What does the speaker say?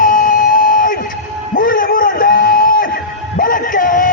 ಮೂರನೇ ಮೂರಂತೆ ಬಲಕ್ಕೆ.